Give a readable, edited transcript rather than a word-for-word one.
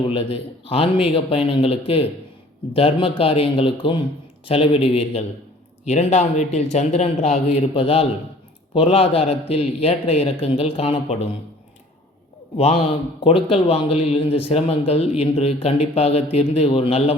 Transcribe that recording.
உள்ளது. ஆன்மீக பயணங்களுக்கு, தர்ம காரியங்களுக்கும் செலவிடுவீர்கள். இரண்டாம் வீட்டில் சந்திரன் ராகு இருப்பதால் பொருளாதாரத்தில் ஏற்ற இறக்கங்கள் காணப்படும். கொடுக்கல் வாங்கலில் இருந்த சிரமங்கள் இன்று கண்டிப்பாக தீர்ந்து ஒரு நல்ல.